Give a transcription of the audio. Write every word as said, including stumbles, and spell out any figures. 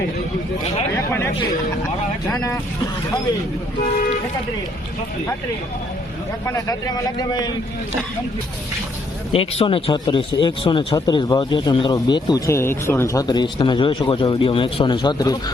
એકસો ને એકવીસ, ના ના, છવ્વીસ, એકત્રીસ, છત્રીસ, એકસો ને છત્રીસમાં લખજે ભાઈ. એકસો ને છત્રીસ, એકસો ને છત્રીસ ભાવ થયો છે મિત્રો. બેતું છે એકસો ને છત્રીસ. તમે જોઈ શકો છો વિડીયોમાં, એકસો ને છત્રીસ.